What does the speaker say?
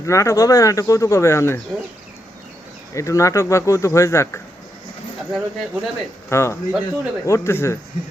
নাটক হবে না, একটু কৌতুক হবে এখানে, একটু নাটক বা কৌতুক হয়ে যাক। আপনার ওটা উঠাবে? হ্যাঁ, উঠতেছে।